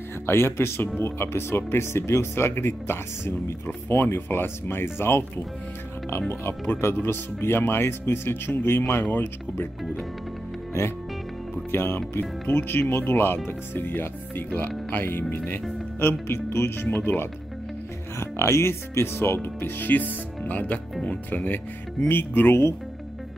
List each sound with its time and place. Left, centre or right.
0.3 s speech: left
11.7 s speech: left